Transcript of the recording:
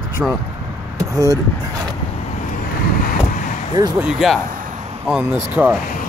Trunk, hood. Here's what you got on this car.